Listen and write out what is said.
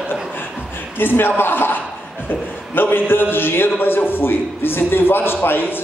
Quis me amarrar, não me dando dinheiro, mas eu fui. Visitei vários países.